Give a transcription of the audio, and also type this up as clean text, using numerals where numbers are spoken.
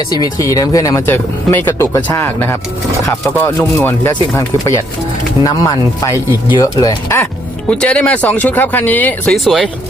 CVT นะเพื่อนนะมันจะไม่กระตุกกระชากนะครับ ขับแล้วก็นุ่มนวลและสิ่งสำคัญคือประหยัดน้ำมันไปอีกเยอะเลยอ่ะกุญแจได้มา 2 ชุดครับคันนี้สวยๆ